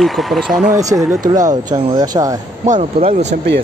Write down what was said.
Por allá, no, ese es del otro lado, chango, de allá. Bueno, por algo se empieza.